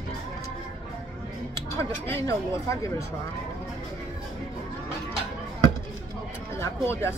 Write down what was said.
Ain't no loss. I give it a try. And I called that.